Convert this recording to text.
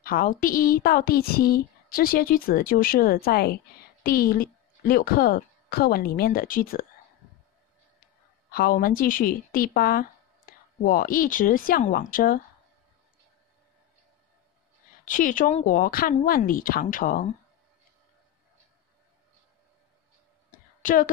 好，第一到第七这些句子就是在第六课课文里面的句子。好，我们继续第八，我一直向往着去中国看万里长城。这个。